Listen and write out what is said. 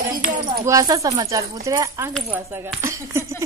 बुआ सा समाचार पूछ रहे हैं आगे बुआ सा का।